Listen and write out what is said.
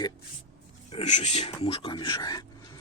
Щось мушка мішає.